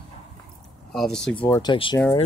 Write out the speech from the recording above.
Obviously vortex generator.